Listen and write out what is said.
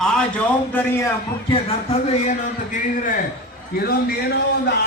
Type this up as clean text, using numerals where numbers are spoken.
ಆ ಜವಾಬ್ದಾರಿಯ ಮುಖ್ಯ ಕರ್ತವ್ಯ ಏನು ಅಂತ ಕೇಳಿದ್ರೆ, ಇದೊಂದು ಏನೋ ಒಂದು.